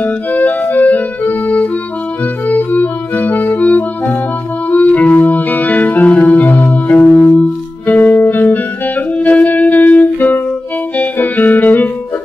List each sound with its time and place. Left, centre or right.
0.0 s organ: centre
2.4 s music: left